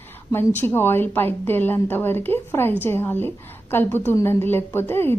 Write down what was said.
మంచిగా ఆయిల్ పైకి తేలేంత వరకు ఫ్రై చేయాలి. కలుపుతుండండి, లేకపోతే.